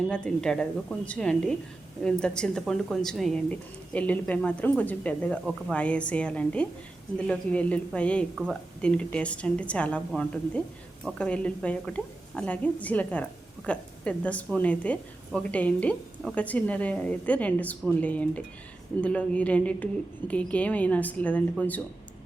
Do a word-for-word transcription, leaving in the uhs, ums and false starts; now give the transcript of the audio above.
తింటాడు. అదిగో కొంచెం అండి, ఇంత చింతపండు కొంచెం వేయండి. వెల్లుల్లిపాయ మాత్రం కొంచెం పెద్దగా ఒక వాయి వేసేయాలండి. ఇందులోకి వెల్లుల్లిపాయ ఎక్కువ, దీనికి టేస్ట్ అంటే చాలా బాగుంటుంది. ఒక వెల్లుల్లిపాయ ఒకటి, అలాగే జీలకర్ర ఒక పెద్ద స్పూన్ అయితే ఒకటి వేయండి, ఒక చిన్న అయితే రెండు స్పూన్లు వేయండి. ఇందులో ఈ రెండింటి ఇంకేమైనా అసలు లేదండి, కొంచెం.